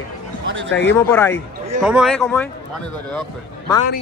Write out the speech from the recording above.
Seguimos por ahí. ¿Cómo es? ¿Cómo es? Manny, te quedaste. Manny.